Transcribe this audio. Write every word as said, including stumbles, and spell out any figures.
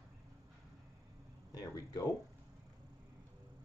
There we go.